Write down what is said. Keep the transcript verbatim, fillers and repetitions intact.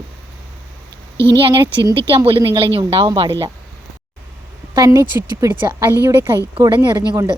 ഇനി അങ്ങനെ ചിന്തിക്കാൻ പോലും നിങ്ങളിനി ഉണ്ടാവാൻ പാടില്ല. തന്നെ ചുറ്റിപ്പിടിച്ച അലിയുടെ കൈ കുടഞ്ഞെറിഞ്ഞുകൊണ്ട്.